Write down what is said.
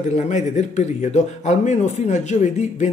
Della media del periodo almeno fino a giovedì.